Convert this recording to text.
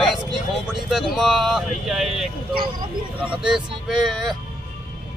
इसकी खोपड़ी पे घुमा, रख दे इसी पे।